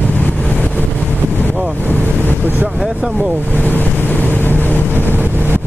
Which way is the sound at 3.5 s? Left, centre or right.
Left.